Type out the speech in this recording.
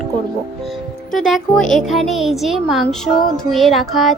করব। তো দেখো এখানে এই যে মাংস ধুয়ে রাখা।